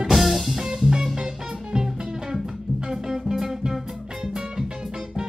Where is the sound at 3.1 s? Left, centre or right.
Centre.